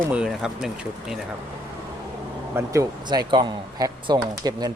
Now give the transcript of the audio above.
มือนะครับ1ชุดนี่นะครับ บรรจุใส่กล่องแพ็คส่งเก็บเงิน